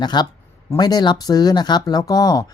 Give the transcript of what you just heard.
นะครับ ไม่ได้รับซื้อนะครับ แล้วก็